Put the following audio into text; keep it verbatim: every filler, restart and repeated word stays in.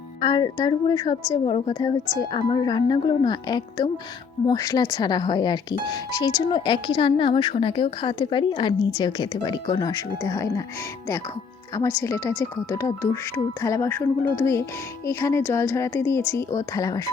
আর তার উপরে সবচেয়ে বড় কথা হচ্ছে আমার রান্নাগুলো না একদম মশলা ছাড়া হয় আর কি, সেই জন্য একই রান্না আমার সোনাকেও খাওয়াতে পারি আর নিজেও খেতে পারি, কোনো অসুবিধা হয় না। দেখো আমার ছেলেটা যে কতটা দুষ্টু, থালা বাসনগুলো ধুয়ে এখানে জল ঝরাতে দিয়েছি, ও থালা বাসন।